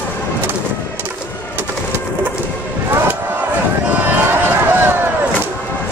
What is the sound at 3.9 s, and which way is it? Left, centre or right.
Run, right.